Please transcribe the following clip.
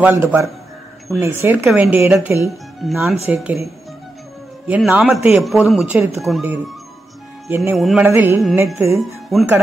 வாழ்ந்து பார். உன்னை சேர்க்க வேண்டிய இடத்தில் நான் சேர்க்கிறேன். என் நாமத்தை எப்போதும் உச்சரித்துக் கொண்டீர். என்னை உன் மனதில் நினைத்து உன்.